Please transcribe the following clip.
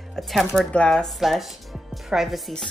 A tempered glass slash privacy.